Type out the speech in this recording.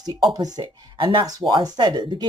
The opposite. And that's what I said at the beginning.